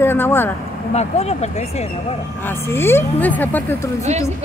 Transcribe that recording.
De Yanahuara. Umacollo pertenece a Yanahuara. ¿Ah, sí? No es aparte de otro distrito.